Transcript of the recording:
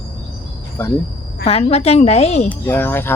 ฝัน ฝันว่าจังได อย่า